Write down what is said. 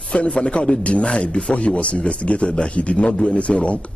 Femi Fani-Kayode denied before he was investigated that he did not do anything wrong.